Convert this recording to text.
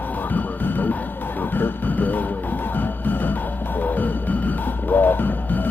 Park Road Motion Kurt Fairway behind Hornsburg. Left.